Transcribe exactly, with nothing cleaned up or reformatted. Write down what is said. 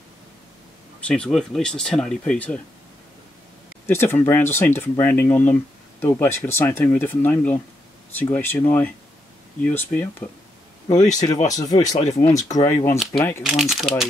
Seems to work at least. It's ten eighty p too. There's different brands. I've seen different branding on them. They're all basically the same thing with different names on. Single H D M I, U S B output. Well, these two devices are very slightly different. One's grey, one's black. One's got a